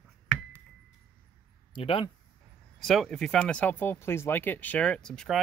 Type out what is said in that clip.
You're done. So if you found this helpful, please like it, share it, subscribe.